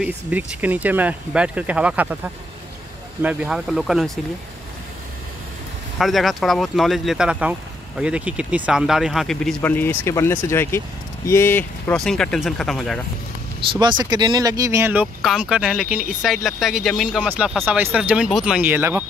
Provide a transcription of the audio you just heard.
इस वृक्ष के नीचे मैं बैठ करके हवा खाता था। मैं बिहार का लोकल हूँ, इसीलिए हर जगह थोड़ा बहुत नॉलेज लेता रहता हूँ। और ये देखिए कितनी शानदार यहाँ की ब्रिज बन रही है। इसके बनने से जो है कि ये क्रॉसिंग का टेंशन ख़त्म हो जाएगा। सुबह से क्रेनें लगी हुई हैं, लोग काम कर रहे हैं, लेकिन इस साइड लगता है कि ज़मीन का मसला फंसा हुआ है। इस तरफ ज़मीन बहुत महंगी है, लगभग।